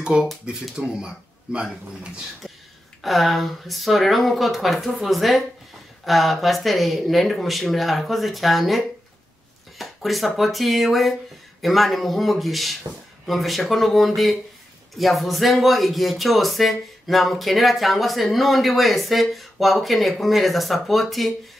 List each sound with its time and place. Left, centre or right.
0.2 s speech: centre
3.0 s speech: centre